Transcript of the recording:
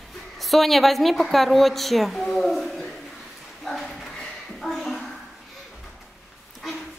Соня, возьми покороче.